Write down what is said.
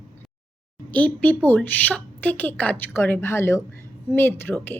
এই পিপুল সব থেকে কাজ করে ভালো মেদরোগে।